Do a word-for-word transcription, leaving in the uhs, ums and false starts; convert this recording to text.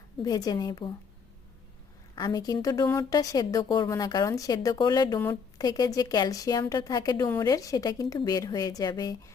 ভেজে নেব। আমি কিন্তু ডুমুরটা সেদ্ধ করব না, কারণ সেদ্ধ করলে ডুমুর থেকে যে ক্যালসিয়ামটা থাকে ডুমুরের সেটা কিন্তু বের হয়ে যাবে।